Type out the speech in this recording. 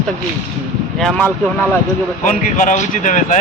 কি হ্যাঁ, মাল কেউ না লাগে। ফোন কি করা উচিত হবে স্যার?